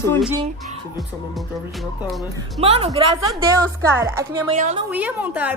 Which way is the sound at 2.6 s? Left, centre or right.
Centre.